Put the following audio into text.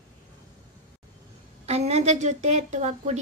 ಅನ್ನದ ಜೊತೆ ಅಥವಾ.